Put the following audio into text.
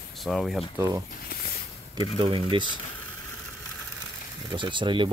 So we have to keep doing this because it's really